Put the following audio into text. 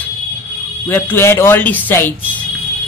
We have to add all these sides.